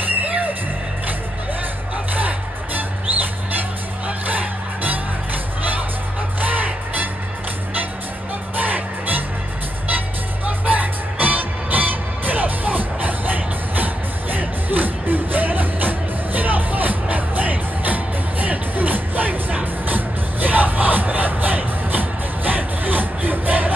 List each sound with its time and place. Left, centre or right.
0.1 s music: right
2.1 s music: right
8.5 s music: right